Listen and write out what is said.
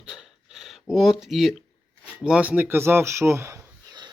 От, і власник казав, що.